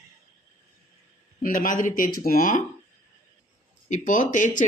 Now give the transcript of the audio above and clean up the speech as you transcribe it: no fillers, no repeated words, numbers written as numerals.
இந்த மாதிரி தேய்ச்சிக்குவோம். இப்போது தேய்ச்சி.